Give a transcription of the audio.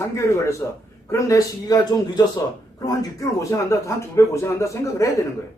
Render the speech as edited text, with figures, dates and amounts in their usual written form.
3개월이 걸렸어. 그럼 내 시기가 좀 늦었어. 그럼 한 6개월 고생한다, 한 2배 고생한다 생각을 해야 되는 거예요.